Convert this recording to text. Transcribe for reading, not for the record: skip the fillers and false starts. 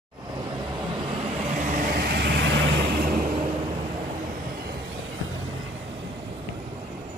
(no speech)